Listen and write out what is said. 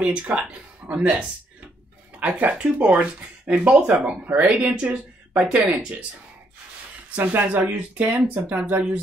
Inch cut on this. I cut two boards, and both of them are 8 inches by 10 inches. Sometimes I'll use 10, sometimes I'll use